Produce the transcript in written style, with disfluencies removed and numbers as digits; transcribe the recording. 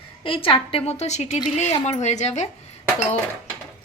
এই 4টে মতো সিটি দিলেই আমার হয়ে যাবে। তো।